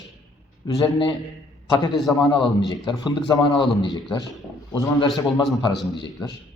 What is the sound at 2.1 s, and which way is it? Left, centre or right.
A man's voice, centre.